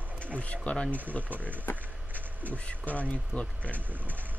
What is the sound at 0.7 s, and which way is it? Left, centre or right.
Speech, left.